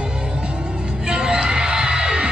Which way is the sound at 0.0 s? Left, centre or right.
Right.